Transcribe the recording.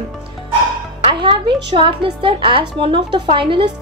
I have been shortlisted as one of the finalists.